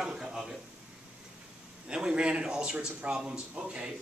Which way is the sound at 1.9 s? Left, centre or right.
Centre.